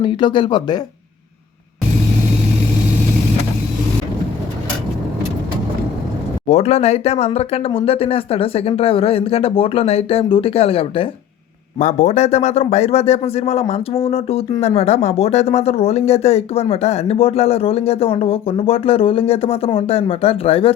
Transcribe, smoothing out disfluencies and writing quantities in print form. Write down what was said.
నీటిలోకి వెళ్ళిపోద్ది. బోట్లో నైట్ టైం అందరికంటే ముందే తినేస్తాడు సెకండ్ డ్రైవర్, ఎందుకంటే బోట్లో night time duty కావాలి కాబట్టి. మా బోట్ అయితే మాత్రం భైరవ దీపం సినిమాలో మంచం ఊగినట్టు ఊగుతుంది అనమాట. మా బోట్ అయితే మాత్రం రోలింగ్ అయితే ఎక్కువ అనమాట. అన్ని బోట్లలో రోలింగ్ అయితే ఉండవు, కొన్ని బోట్లో రోలింగ్ అయితే మాత్రం ఉంటాయన్నమాట. డ్రైవర్.